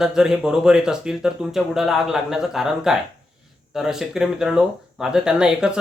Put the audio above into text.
जर हे बरोबर येत असतील तर तुमच्या बुडाला आग लागण्याचं कारण काय? तर शेतकरी मित्रांनो, माझं त्यांना एकच